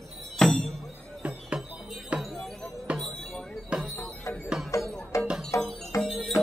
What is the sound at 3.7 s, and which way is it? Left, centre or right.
Music, centre.